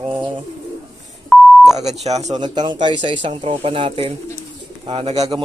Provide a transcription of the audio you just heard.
Kung kaagad siya. So nagtanong tayo sa isang tropa natin, nagagamot.